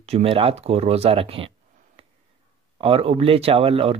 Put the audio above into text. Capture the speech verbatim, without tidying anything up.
जुमेरात को रोज़ा रखें और उबले चावल और।